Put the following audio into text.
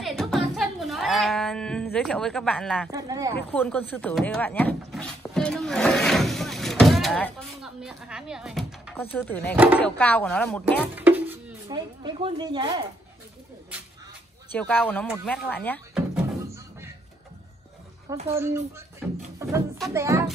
Để đúc vào chân của nó đấy. Giới thiệu với các bạn là cái khuôn con sư tử đây các bạn nhé. Đấy. Con sư tử này cái chiều cao của nó là 1 mét. Cái khuôn gì nhỉ? Chiều cao của nó 1 mét các bạn nhé. Con sơn sắt đấy á.